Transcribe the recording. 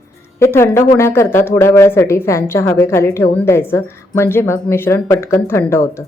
हे थंड होण्याकरता थोड्या वेळासाठी फॅनच्या हवेखाली ठेवून द्यायचं, म्हणजे मग मिश्रण पटकन थंड होतं.